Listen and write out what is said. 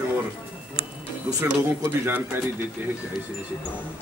और दूसरे लोगों को भी जानकारी देते हैं कि ऐसे ऐसे काम।